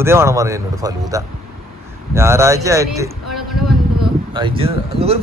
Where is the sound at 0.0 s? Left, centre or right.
Centre.